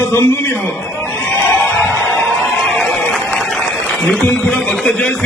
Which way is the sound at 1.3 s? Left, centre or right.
Centre.